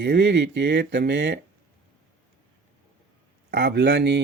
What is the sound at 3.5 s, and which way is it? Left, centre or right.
Speech, right.